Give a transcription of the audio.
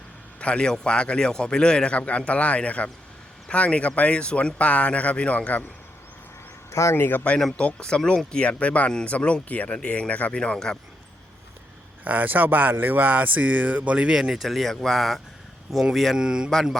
ถ้าเลี้ยวขวาก็เลี้ยวเข้าไปเลยนะครับก็อันตรายนะครับ ทางนี้ก็ไปสวนป่านะครับ พี่น้องครับ ทางนี้ก็ไปน้ำตกสำโรงเกียรติไปบ้านสำโรงเกียรตินั่นเองนะครับ พี่น้องครับ ชาวบ้านหรือว่าซื้อบริเวณนี้จะเรียกว่า วงเวียนบ้าน